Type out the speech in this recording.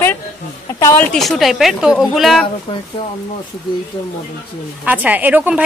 Towel tissue টাইপের, তো ওগুলা আরো কয়েকটা অন্য, শুধু এইটার মডেল চেঞ্জ। আচ্ছা, এরকম।